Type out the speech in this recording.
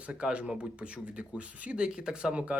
Це каже, мабуть, почув від якогось сусіда, який так само каже.